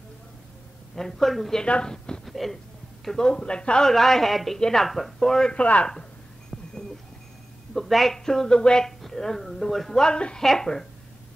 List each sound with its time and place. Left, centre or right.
0.9 s a woman's voice: centre
1.6 s speech: centre
2.2 s a woman's voice: centre
3.9 s a woman's voice: centre
5.5 s a man's voice: left
6.5 s a sound: left
7.7 s a woman's voice: centre